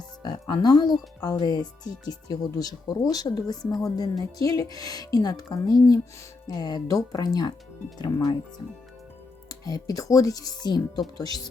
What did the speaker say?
Аналог, але стійкість його дуже хороша, до 8 годин на тілі і на тканині до прання тримається. Підходить всім, тобто.